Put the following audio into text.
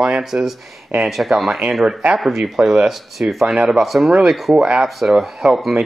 Appliances, and check out my Android app review playlist to find out about some really cool apps that will help make